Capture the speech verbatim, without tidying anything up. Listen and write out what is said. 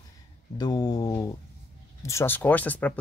do, de suas costas para poder